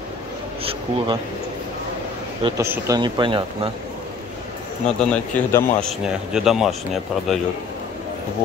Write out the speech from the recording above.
Шкура. Это что-то непонятно. Надо найти домашнее, где домашнее продают.